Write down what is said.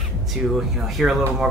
To hear a little more.